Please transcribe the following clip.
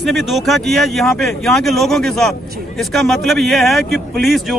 ने भी धोखा किया है यहाँ पे, यहाँ के लोगों के साथ। इसका मतलब यह है कि पुलिस जो।